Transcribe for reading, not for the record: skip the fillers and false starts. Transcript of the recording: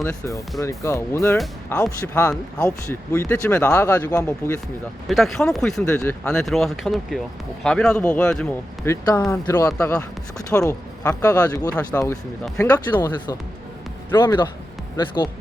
했어요. 그러니까 오늘 9시 반, 9시 뭐 이때쯤에 나와가지고 한번 보겠습니다. 일단 켜놓고 있으면 되지. 안에 들어가서 켜놓을게요. 뭐 밥이라도 먹어야지 뭐. 일단 들어갔다가 스쿠터로 바꿔가지고 다시 나오겠습니다. 생각지도 못했어. 들어갑니다. Let's go.